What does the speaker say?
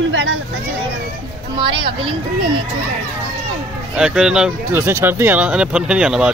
بیڑا لتاں چلائے گا، مارے گا، ولنگ۔ اک واری نا رسیاں چھڈتیاں نا، ایہنے پھڑنے نہیں آنا بعد۔